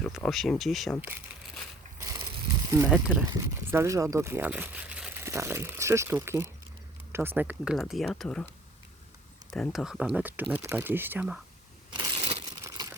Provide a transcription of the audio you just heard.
80 metr. Zależy od odmiany. Dalej, trzy sztuki. Czosnek Gladiator. Ten to chyba metr czy 1,20 m ma.